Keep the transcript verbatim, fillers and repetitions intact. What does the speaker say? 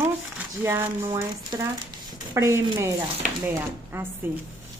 Ya nuestra primera, vean, así.